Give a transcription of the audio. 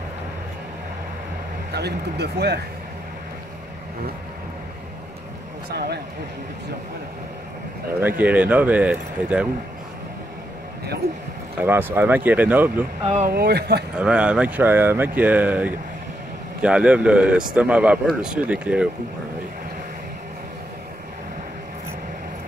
T'arrives une couple de fois. Au 120, entre autres, j'ai vu plusieurs fois, là. Avant qu'il rénove, elle est à roue. Elle est roue? Avant qu'il rénove, là. Ah oui. Avant qu'il enlève le système à vapeur dessus, il éclairait roue. Oui.